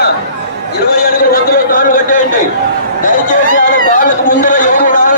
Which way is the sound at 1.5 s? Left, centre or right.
Left.